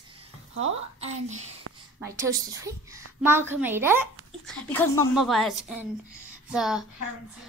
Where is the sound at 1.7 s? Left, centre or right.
Right.